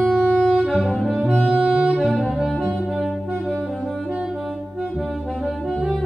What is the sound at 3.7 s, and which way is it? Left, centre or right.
Music, centre.